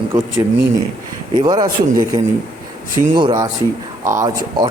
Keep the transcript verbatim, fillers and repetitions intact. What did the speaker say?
করছে মিনে। এবার আসুন দেখে নিই সিংহ রাশি আজ।